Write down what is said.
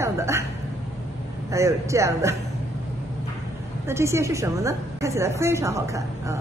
样的，还有这样的。那这些是什么呢？看起来非常好看啊。